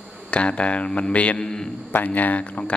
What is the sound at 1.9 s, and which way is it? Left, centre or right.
Speech, left.